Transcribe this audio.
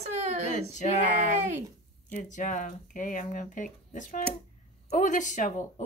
Good job. Yay. Good job. Okay, I'm going to pick this one. Oh, this shovel.